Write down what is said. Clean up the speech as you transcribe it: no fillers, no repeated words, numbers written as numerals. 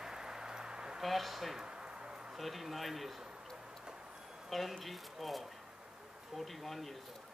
Prakash Singh, 39 years old. Paramjeet Kaur, 41 years old.